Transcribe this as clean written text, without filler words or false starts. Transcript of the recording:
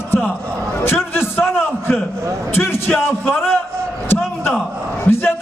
Kürdistan halkı, Türkiye halkları tam da bize.